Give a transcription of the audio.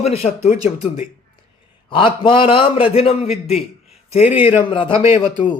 ఉపనిషత్తు చెబుతుంది. ఆత్మానాం రథినం విద్ది శరీరం రథమేవతు.